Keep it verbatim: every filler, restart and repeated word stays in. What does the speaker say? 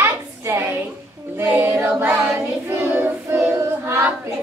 Next day, little bunny foo foo hopping.